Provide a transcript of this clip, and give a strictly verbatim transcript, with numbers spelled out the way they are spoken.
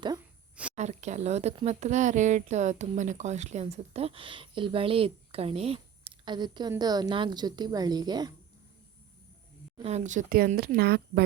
ಅರ್ಕೆಲ್ಲ ಅದಕ್ಕೆ ಮಾತ್ರ ರೇಟ್ ತುಂಬಾ ಕಾಸ್ಟ್ಲಿ ಅನಿಸುತ್ತೆ. ಇಲ್ಲಿ ಬಳೆ ಇತ್ಕಣಿ, ಅದಕ್ಕೆ ಒಂದು ನಾಲ್ಕು ಜೊತೆ ಬಳೆಗೆ, ನಾಲ್ಕು ಜೊತೆ ಅಂದ್ರೆ ನಾಲ್ಕು.